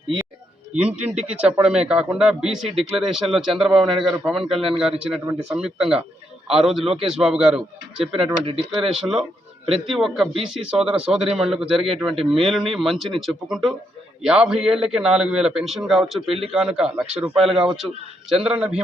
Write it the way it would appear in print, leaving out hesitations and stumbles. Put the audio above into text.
ఈ ఇంటింటికి చెప్పడమే కాకుండా బీసీ డిక్లరేషన్లో చంద్రబాబు నాయుడు గారు, పవన్ కళ్యాణ్ గారు ఇచ్చినటువంటి సంయుక్తంగా ఆ రోజు లోకేష్ బాబు గారు చెప్పినటువంటి డిక్లరేషన్లో ప్రతి ఒక్క బీసీ సోదర సోదరీమణులకు జరిగేటువంటి మేలుని మంచిని చెప్పుకుంటూ 50 ఏళ్లకి 4,000 పెన్షన్ కావచ్చు, పెళ్లి కానుక 1,00,000 రూపాయలు కావచ్చు, చంద్రన్న.